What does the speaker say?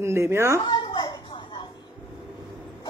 Dem, yeah?